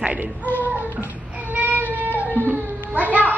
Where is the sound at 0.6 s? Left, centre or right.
Right.